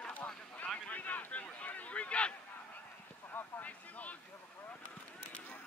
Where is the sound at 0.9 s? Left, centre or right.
Left.